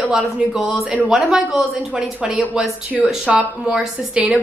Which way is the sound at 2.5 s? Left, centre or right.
Centre.